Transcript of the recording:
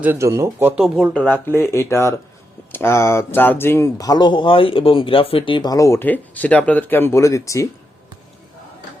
জন্য কত ভোল্ট রাখলে এটার চার্জিং ভালো হয় এবং গ্রাফিটি ভালো ওঠে, সেটা আপনাদেরকে আমি বলে দিচ্ছি।